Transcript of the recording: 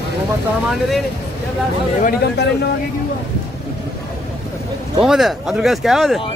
කොහොමත් සාමාන්‍ය දේනේ. මේවා නිකන් පැලෙන්නා වගේ කිව්වා. කොහමද? කඳුළු ගෑස් කෑවද?